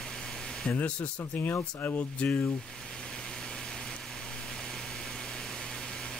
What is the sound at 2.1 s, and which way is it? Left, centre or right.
Speech, left.